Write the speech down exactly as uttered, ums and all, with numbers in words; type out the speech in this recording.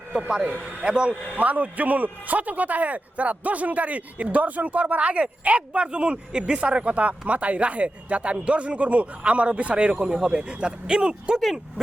পারে। এবং মানুষ যেমন সতর্কতা হয়, যারা দর্শনকারী দর্শন করবার আগে একবার যেমন এই বিচারের কথা মাথায় রাখে, যাতে আমি দর্শন করবো আমারও বিচার এরকমই হবে, যাতে এমন কঠিন।